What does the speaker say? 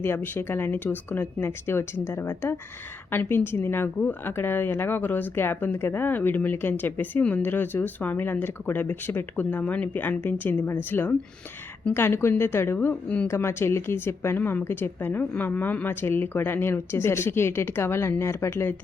అభిషేకాలన్నీ చూసుకుని next day వచ్చిన తర్వాత అనిపించింది నాకు, అక్కడ ఎలాగో ఒక రోజు గ్యాప్ ఉంది కదా విడుములకి అని చెప్పేసి ముందు రోజు స్వామిలందరికీ కూడా భిక్ష పెట్టుకుందాము అని అనిపించింది మనసులో. ఇంకా అనుకుందే తడువు ఇంకా మా చెల్లికి చెప్పాను, మా అమ్మకి చెప్పాను. మా అమ్మ మా చెల్లి కూడా నేను వచ్చేసరికి ఏటేటి కావాలి అన్ని ఏర్పాట్లు అయితే.